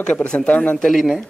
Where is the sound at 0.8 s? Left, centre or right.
Centre.